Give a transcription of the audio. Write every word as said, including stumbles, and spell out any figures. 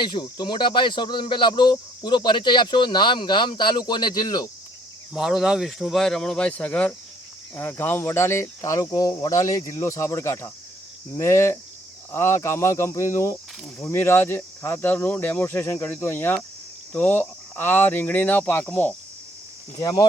તો મોટા ભાઈ, સૌપ્રથમ પહેલા આપણો પૂરો પરિચય આપશો, નામ, ગામ, તાલુકો અને જિલ્લો. મારું નામ વિષ્ણુભાઈ રમણભાઈ સગર, અ, ગામ વડાલી, તાલુકો વડાલી, જિલ્લો સાબરકાંઠા. મેં આ કામા કંપનીનું ભૂમિરાજ ખાતરનું ડેમોન્સ્ટ્રેશન કર્યું હતું અહીંયા. તો આ રીંગણીના પાકમાં જેમાં